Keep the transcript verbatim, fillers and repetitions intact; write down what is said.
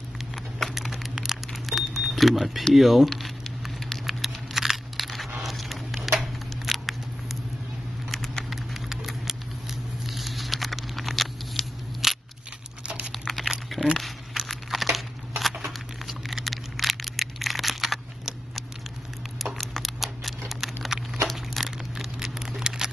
Do my peel. Okay.